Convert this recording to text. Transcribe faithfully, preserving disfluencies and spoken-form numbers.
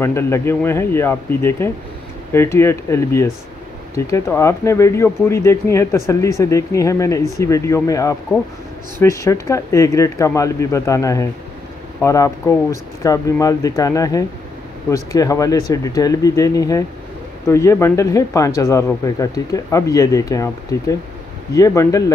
Bundle लगे हुए हैं, ये आप भी देखें, अट्ठासी L B S, ठीक है। तो आपने वीडियो पूरी देखनी है, तसल्ली से देखनी है। मैंने इसी वीडियो में आपको स्विस शर्ट का ए ग्रेड का माल भी बताना है और आपको उसका भी माल दिखाना है, उसके हवाले से डिटेल भी देनी है। तो ये बंडल है पाँच हज़ार रुपये का, ठीक है। अब ये देखें आप, ठीक है, ये बंडल।